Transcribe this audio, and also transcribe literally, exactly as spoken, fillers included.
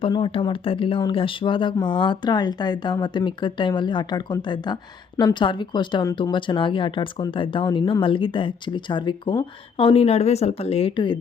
ಹಠ ಮಾಡ್ತಾ ಇರಲಿಲ್ಲ. ಅವ್ನಿಗೆ ಹಶ್ವಾದಾಗ ಮಾತ್ರ ಅಳ್ತಾ ಇದ್ದ, ಮತ್ತು ಮಿಕ್ಕದ ಟೈಮಲ್ಲಿ ಆಟ ಆಡ್ಕೊತಾ ಇದ್ದ. ನಮ್ಮ ಚಾರ್ವಿಕು ಅಷ್ಟೇ, ಅವ್ನು ತುಂಬ ಚೆನ್ನಾಗಿ ಆಟ ಆಡ್ಸ್ಕೊತಾ ಇದ್ದ. ಅವ್ನು ಇನ್ನೂ ಮಲಗಿದ್ದ ಆ್ಯಕ್ಚುಲಿ ಚಾರ್ವಿಕು. ಅವ್ನು ಈ ನಡುವೆ ಸ್ವಲ್ಪ ಲೇಟು.